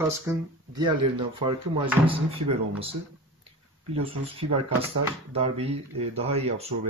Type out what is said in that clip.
Kaskın diğerlerinden farkı malzemesinin fiber olması. Biliyorsunuz fiber kasklar darbeyi daha iyi absorbe.